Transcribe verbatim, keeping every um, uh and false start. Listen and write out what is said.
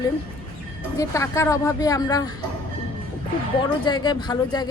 যে টাকার অভাবে আমরা খুব বড় জায়গায়, ভালো জায়গায়।